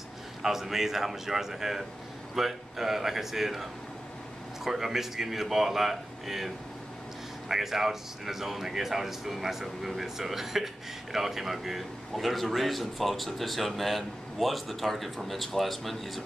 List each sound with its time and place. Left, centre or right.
0.4 s speech: centre
4.6 s speech: centre